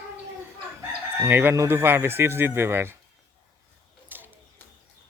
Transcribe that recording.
এবার নুদু পারবে, চিপস জিতবে এবার।